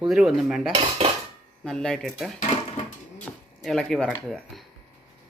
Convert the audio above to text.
കുതിരുവൊന്നും വേണ്ട, നല്ലതായിട്ടിട്ട് ഇളക്കി വറക്കുക.